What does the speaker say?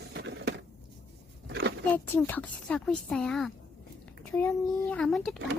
네, 지금 저기서 자고 있어요. 조용히 아무한테도 말.